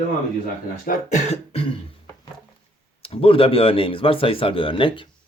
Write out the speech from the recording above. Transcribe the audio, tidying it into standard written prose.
Devam ediyoruz arkadaşlar. Burada bir örneğimiz var. Sayısal bir örnek.